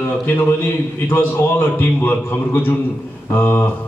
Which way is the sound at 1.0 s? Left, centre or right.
Left.